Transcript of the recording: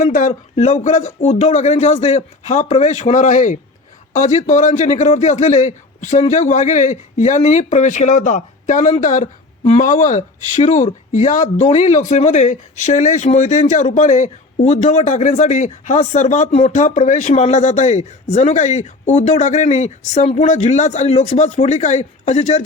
नंतर लवकरच उद्धव ठाकरेंच्या हस्ते हा प्रवेश होणार आहे. अजित पवारांचे निकटवर्ती असलेले संजय वाघेरे यांनीही प्रवेश केला होता. त्यानंतर मावळ, शिरूर या दोन्ही लोकसभेमध्ये शैलेश मोहितेंच्या रूपाने उद्धव ठाकरेंसाठी हा सर्वात मोठा प्रवेश मानला जात आहे. जणू काही उद्धव ठाकरेंनी संपूर्ण जिल्हाच आणि लोकसभाच फोडली काय, अशी चर्चा.